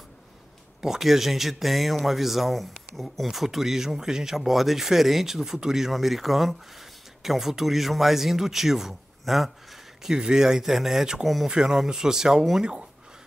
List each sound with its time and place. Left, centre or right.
0.7 s speech: centre
10.0 s speech: centre